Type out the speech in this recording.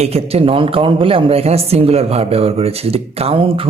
এই ক্ষেত্রে non count বলে আমরা এখানে সিঙ্গুলার ভার্ব ব্যবহার করেছি। যদি কাউন্ট।